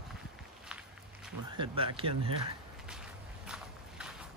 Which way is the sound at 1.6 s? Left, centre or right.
Centre.